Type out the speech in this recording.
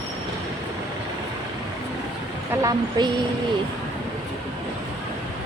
กะหล่ำปลี